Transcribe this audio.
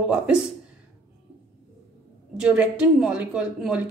वापस जो reactant molecule.